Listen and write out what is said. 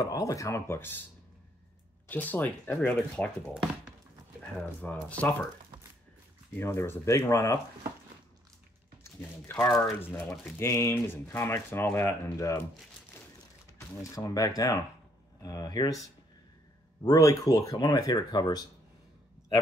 But all the comic books, just like every other collectible, have suffered. You know, there was a big run up, you know, cards, and then I went to games and comics and all that, and it's coming back down. Here's really cool, one of my favorite covers.